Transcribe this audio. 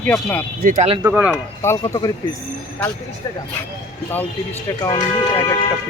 কি আপনার? জি, তালের দোকান আমার। তাল কত করে পিস? তাল 30 টাকা। তাল 30 টাকা অনলি এক একটা।